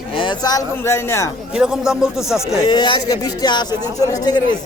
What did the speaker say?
চাল কুমড়াই না। কিরকম দাম বলতেছে আজকে? আজকে 20 টাকা আছে, দিন 40 টাকা।